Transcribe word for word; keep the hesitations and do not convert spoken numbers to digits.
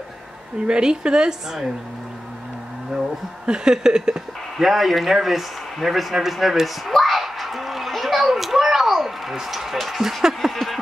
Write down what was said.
Are you ready for this? I am no. Yeah, you're nervous. Nervous, nervous, nervous. What in the world? This.